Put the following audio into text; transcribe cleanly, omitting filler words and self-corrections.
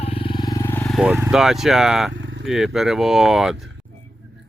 Подача і перевод.